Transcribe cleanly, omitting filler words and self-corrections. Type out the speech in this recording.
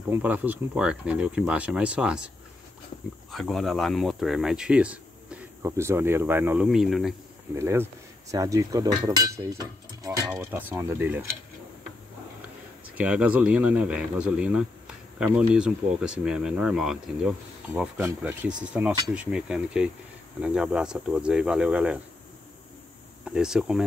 Pôr um parafuso com porca, entendeu? Que embaixo é mais fácil. Agora lá no motor é mais difícil. O prisioneiro vai no alumínio, né? Beleza? Essa é a dica que eu dou pra vocês aí. Ó, a outra sonda dele, ó. Isso aqui é a gasolina, né, velho? A gasolina carboniza um pouco assim mesmo, é normal, entendeu? Vou ficando por aqui. Assista nosso curso de mecânica aí. Grande abraço a todos aí. Valeu, galera. Deixe seu comentário.